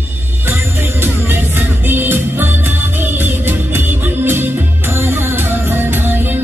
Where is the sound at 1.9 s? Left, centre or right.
Right.